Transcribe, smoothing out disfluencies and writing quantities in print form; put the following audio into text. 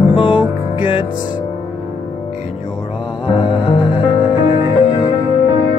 Smoke gets in your eye.